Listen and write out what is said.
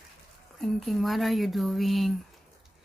Thinking, what are you doing?